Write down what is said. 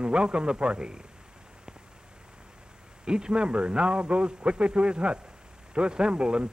Welcome the party. Each member now goes quickly to his hut to assemble and